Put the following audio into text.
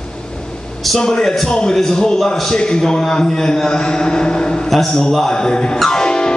Somebody had told me there's a whole lot of shaking going on here, and that's no lie, baby.